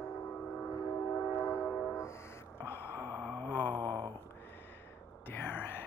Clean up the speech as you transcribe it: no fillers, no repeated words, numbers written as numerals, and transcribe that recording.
Oh, Darren.